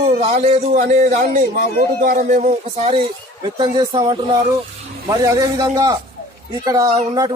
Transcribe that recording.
రాలేదు అనే దాన్ని మా ఓటు ద్వారా మేము ఒకసారి వ్యక్తం చేస్తామంటున్నారు. మరి అదే విధంగా ఇక్కడ ఉన్నటువంటి.